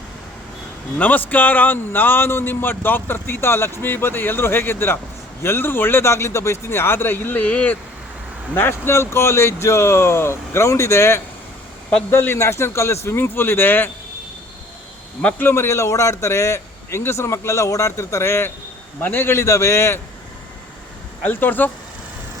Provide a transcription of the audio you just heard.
ನಮಸ್ಕಾರ, ನಾನು ನಿಮ್ಮ ಡಾಕ್ಟರ್ ತೀತಾ ಲಕ್ಷ್ಮೀಪತಿ. ಎಲ್ಲರೂ ಹೇಗಿದ್ದೀರಾ? ಎಲ್ರಿಗೂ ಒಳ್ಳೇದಾಗ್ಲಿ ಅಂತ ಬಯಸ್ತೀನಿ. ಆದರೆ ಇಲ್ಲಿ national college ground ಇದೆ, ಪಕ್ಕದಲ್ಲಿ national college swimming pool ಇದೆ. ಮಕ್ಕಳು ಮರಿಯೆಲ್ಲ ಓಡಾಡ್ತಾರೆ, ಹೆಂಗಸರು ಮಕ್ಕಳೆಲ್ಲ ಓಡಾಡ್ತಿರ್ತಾರೆ, ಮನೆಗಳಿದ್ದಾವೆ. ಅಲ್ಲಿ ತೋರಿಸು.